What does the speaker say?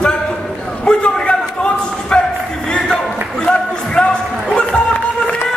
Portanto, muito obrigado a todos, espero que se divirtam, cuidado com os degraus, uma salva de palmas.